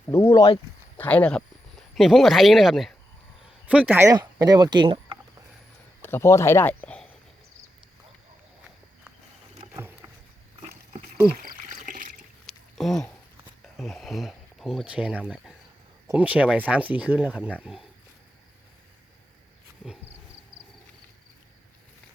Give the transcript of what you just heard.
ดูรอยไถนะครับ นี่ผมก็ไถเองนะครับเนี่ย ฝึกไถนะไม่ได้ว่าเก่งนะ ก็พอไถได้ ผมก็แช่น้ำไว้ ผมแช่ไว้3-4 คืนแล้วครับน้ำ